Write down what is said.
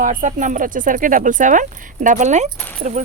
WhatsApp number వచ్చేసరికి 77993.